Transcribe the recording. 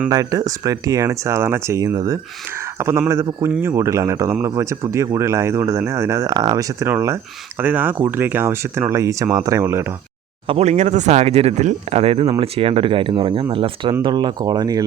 രണ്ടായിട്ട് സ്പ്ലിറ്റ് ചെയ്യുകയാണ് സാധാരണ ചെയ്യുന്നത്. അപ്പോൾ നമ്മളിതിപ്പോൾ കുഞ്ഞു കൂടുകളാണ് കേട്ടോ. നമ്മളിപ്പോൾ വെച്ച പുതിയ കൂടുകളായതുകൊണ്ട് തന്നെ അതിനകത്ത് ആവശ്യത്തിനുള്ള, അതായത് ആ കൂട്ടിലേക്ക് ആവശ്യത്തിനുള്ള ഈച്ച മാത്രമേ ഉള്ളൂ കേട്ടോ. അപ്പോൾ ഇങ്ങനത്തെ സാഹചര്യത്തിൽ അതായത് നമ്മൾ ചെയ്യേണ്ട ഒരു കാര്യം എന്ന് പറഞ്ഞാൽ നല്ല സ്ട്രെങ്തുള്ള കോളനികൾ.